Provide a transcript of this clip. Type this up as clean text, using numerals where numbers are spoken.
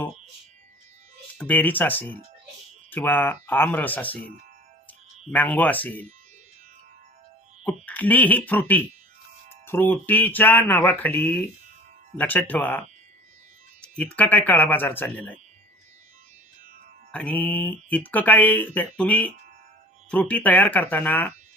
बेरीचा असेल किंवा आमरस असेल, मँगो असेल, कुठलीही फ्रुटीच्या नावाखाली लक्षात ठेवा, इतका काय काळा बाजार चाललेला आहे आणि इतकं काय तुम्ही फ्रुटी तयार करताना.